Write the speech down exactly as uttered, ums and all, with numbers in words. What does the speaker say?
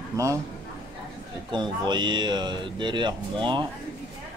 Et comme vous voyez euh, derrière moi,